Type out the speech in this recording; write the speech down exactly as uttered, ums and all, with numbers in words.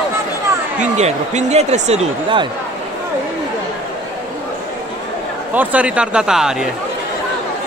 Più indietro, più indietro e seduti, dai. Forza ritardatarie.